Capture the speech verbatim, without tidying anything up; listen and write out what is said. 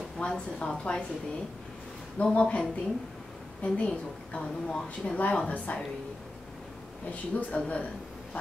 Once uh, twice a day. No more panting. Panting is uh, no more. She can lie on her side already. And she looks alert. But.